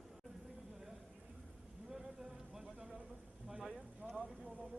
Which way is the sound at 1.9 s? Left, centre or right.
Centre.